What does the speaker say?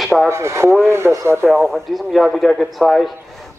Starken Fohlen, das hat er auch in diesem Jahr wieder gezeigt.